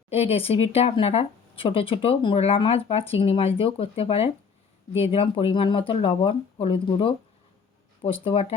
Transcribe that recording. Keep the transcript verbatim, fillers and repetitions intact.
এই রেসিপিটা আপনারা ছোট ছোট মোরলা মাছ বা চিংড়ি মাছ দিয়েও করতে পারেন। দিয়ে দিলাম পরিমাণ মতো লবণ, হলুদ গুঁড়ো, পোস্ত বাটা।